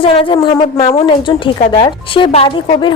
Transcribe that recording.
জানা যায়, মোহাম্মদ মামুন একজন ঠিকাদার। সে বাদী কবির।